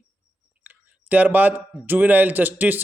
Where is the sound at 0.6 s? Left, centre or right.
Right.